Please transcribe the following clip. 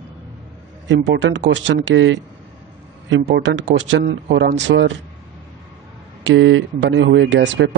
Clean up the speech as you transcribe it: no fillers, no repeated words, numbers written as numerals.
Important question और answer के बने हुए गैस पेपर।